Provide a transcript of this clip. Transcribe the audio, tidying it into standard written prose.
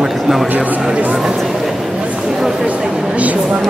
Кертмә.